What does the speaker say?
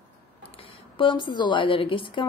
Bağımsız olaylara geçtik ama.